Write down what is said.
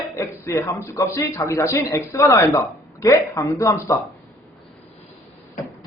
x의 함수값이 자기 자신 x가 나와야 된다. 그게 항등함수다.